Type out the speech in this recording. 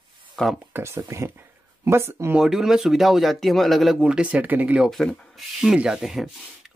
काम कर सकते हैं। बस मॉड्यूल में सुविधा हो जाती है, हमें अलग अलग वोल्टेज सेट करने के लिए ऑप्शन मिल जाते हैं।